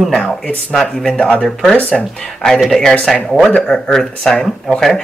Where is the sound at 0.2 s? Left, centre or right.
Left.